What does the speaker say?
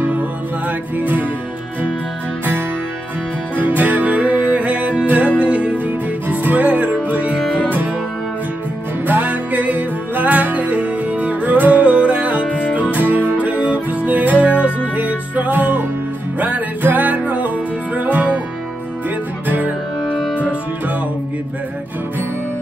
One like him. He never had nothing he didn't sweat or bleed for. Life gave him lightning, he rode out the storm, tough as nails and headstrong. Right is right, wrong is wrong. Hit the dirt, brush it off, get back on.